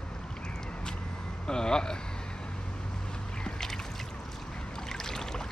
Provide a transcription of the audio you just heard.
Alright.